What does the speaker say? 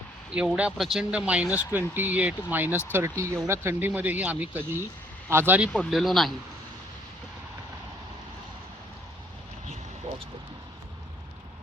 एवढ्या प्रचंड -28, -30 एवढ्या थंडीमध्येही आम्ही कधीही आजारी पडलेलो नाही.